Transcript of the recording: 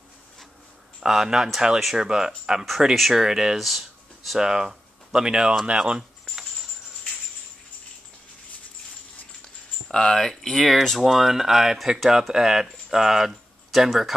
Not entirely sure, but I'm pretty sure it is. So let me know on that one. Here's one I picked up at Denver.